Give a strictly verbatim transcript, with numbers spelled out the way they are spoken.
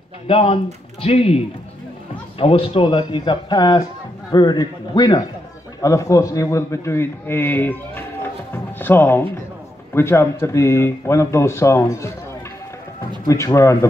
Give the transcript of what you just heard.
Don G. I was told that he's a past verdict winner. And of course, he will be doing a song, which happened to be one of those songs which were on the